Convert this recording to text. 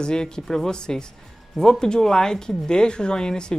Aqui para vocês. Vou pedir o like, deixa o joinha nesse